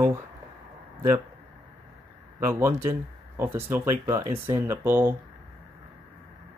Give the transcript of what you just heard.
The London of the snowflake, but it's in the ball.